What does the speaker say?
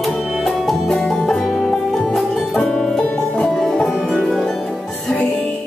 Three.